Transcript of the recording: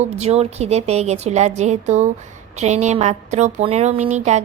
খুব জোর খিদে পেয়ে গেছিলো, আর যেহেতু ট্রেনে মাত্র 15 মিনিট আগে।